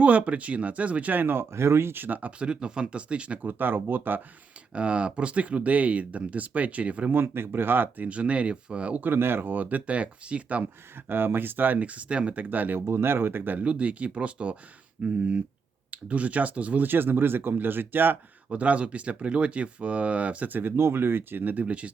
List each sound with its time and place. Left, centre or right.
0.0 s speech: right
1.2 s speech: right
2.5 s speech: centre
3.4 s speech: right
4.7 s speech: right
7.1 s speech: right
8.0 s speech: right
9.0 s speech: right
11.1 s speech: right
12.9 s speech: right
13.6 s speech: right
18.5 s speech: right
20.7 s speech: right